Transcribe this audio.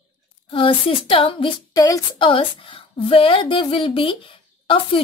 system which tells us where they will be a future.